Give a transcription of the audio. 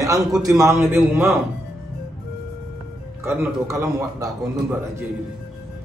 An kutti ma an e ɓeyngu ma on. Ka aduna ɗo kala mo waɗɗa ko on ɗon duwaɗa jeejude.